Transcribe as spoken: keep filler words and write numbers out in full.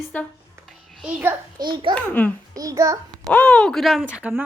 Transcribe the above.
있어. 이거 이거 응. 이거. 어, 그럼 잠깐만.